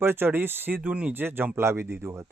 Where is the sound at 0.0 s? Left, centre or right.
Right.